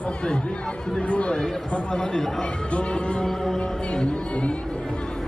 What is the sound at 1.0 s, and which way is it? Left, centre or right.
Chatter, left.